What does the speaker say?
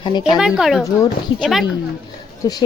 এখানে কালী পুজোর খিচুড়ি। তো।